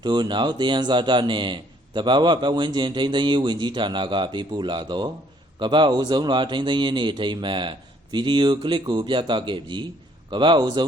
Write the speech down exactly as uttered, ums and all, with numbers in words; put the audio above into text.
ထို့နောက်သယံဇာတနှင့်သဘာဝပတ်ဝန်းကျင်ထိန်းသိမ်းရေးဝန်ကြီးဌာနကပေးပို့လာသောကမ္ဘာ့အိုဇုံလွှာထိန်းသိမ်းရေးနေ့အထိမ်းအမှတ်ဗီဒီယိုကလစ်ကိုပြသခဲ့ပြီးကမ္ဘာ့အိုဇုံ။